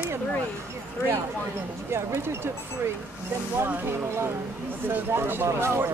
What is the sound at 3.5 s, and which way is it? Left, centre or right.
Speech, right.